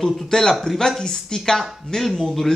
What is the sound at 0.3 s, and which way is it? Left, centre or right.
Speech, centre.